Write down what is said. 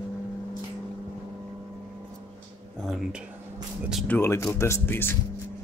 And let's do a little test piece.